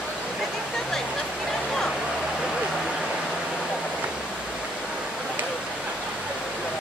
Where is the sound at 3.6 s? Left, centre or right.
Centre.